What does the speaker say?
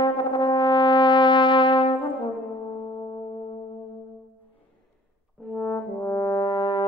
(no speech)